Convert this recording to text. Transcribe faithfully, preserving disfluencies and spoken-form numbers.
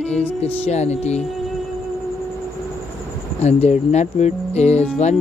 Is Christianity, and their net worth is one.